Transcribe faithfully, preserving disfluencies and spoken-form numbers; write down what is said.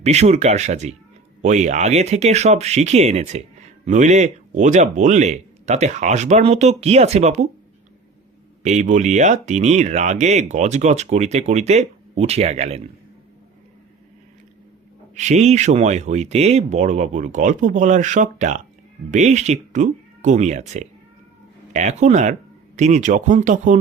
বিশুর কারসাজি, ওই আগে থেকে সব শিখিয়ে এনেছে, নইলে ও যা বললে তাতে হাসবার মতো কি আছে বাপু? এই বলিয়া তিনি রাগে গজগজ করিতে করিতে উঠিয়া গেলেন। সেই সময় হইতে বড়বাবুর গল্প বলার শখটা বেশ একটু কমিয়াছে। এখন আর তিনি যখন তখন।